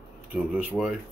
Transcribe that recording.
Comes this way.